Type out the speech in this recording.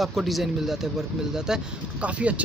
आपको डिज़ाइन मिल जाता है, वर्क मिल जाता है, काफ़ी अच्छे।